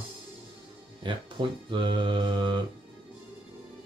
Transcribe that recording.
Yeah, point the.